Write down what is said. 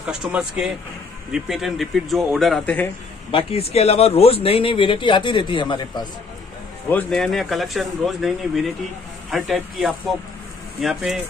Customers के repeat and repeat जो order आते हैं। बाकी इसके अलावा रोज नई नई वेरायटी आती रहती है हमारे पास, रोज नया नया कलेक्शन, रोज नई नई वेरायटी हर टाइप की आपको यहाँ पे।